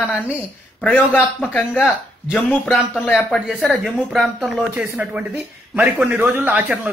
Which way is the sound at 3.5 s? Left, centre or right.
Centre.